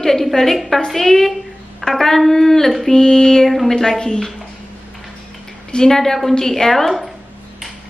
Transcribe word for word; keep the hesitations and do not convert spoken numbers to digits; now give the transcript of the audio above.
Tidak dibalik pasti akan lebih rumit lagi. Di sini ada kunci L.